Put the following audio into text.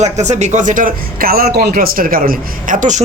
লাগতেছে, because এটার colour কন্ট্রাস্টের কারণে এত।